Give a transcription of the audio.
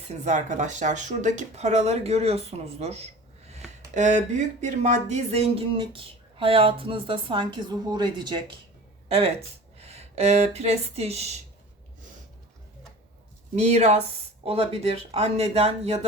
Arkadaşlar. Şuradaki paraları görüyorsunuzdur. Büyük bir maddi zenginlik hayatınızda sanki zuhur edecek. Evet. Prestij, miras olabilir anneden ya da.